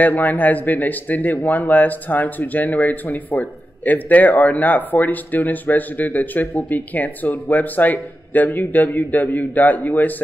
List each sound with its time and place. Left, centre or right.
0.0 s speech: left